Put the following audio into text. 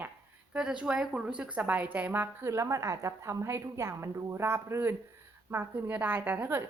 ก็จะช่วยให้คุณรู้สึกสบายใจมากขึ้น แล้วมันอาจจะทำให้ทุกอย่างมันดูราบรื่น มากขึ้นก็ได้ แต่ถ้าเกิด